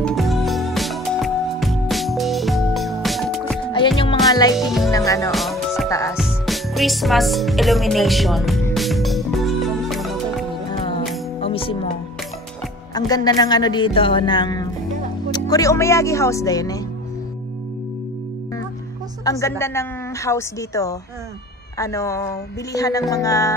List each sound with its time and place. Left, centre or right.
0.0 s music: centre
3.7 s music: centre
4.6 s music: centre
4.9 s music: centre
5.3 s music: centre
5.9 s music: centre
6.1 s music: centre
11.3 s music: centre
12.9 s speech: centre
19.3 s speech: centre